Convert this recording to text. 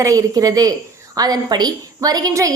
இருக்கிறது. அதன்படி வருகின்ற